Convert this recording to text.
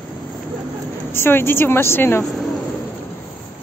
Все, идите в машину.